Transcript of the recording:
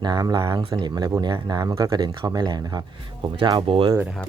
น้ำล้างสนิมอะไรพวกนี้น้ำมันก็กระเด็นเข้าไม่แรงนะครับ ผมจะเอา blower นะครับ